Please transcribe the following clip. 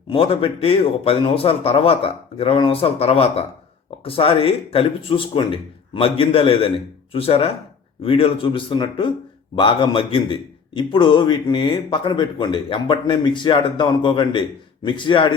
మూత పెట్టి ఒక 10 నిమిషాల తర్వాత, 20 నిమిషాల తర్వాత ఒక్కసారి కలిపి చూసుకోండి మగ్గిందా లేదని. చూసారా, వీడియోలో చూపిస్తున్నట్టు బాగా మగ్గింది. ఇప్పుడు వీటిని పక్కన పెట్టుకోండి. ఎంబటనే మిక్సీ ఆడిద్దాం అనుకోకండి. మిక్సీ ఆడి.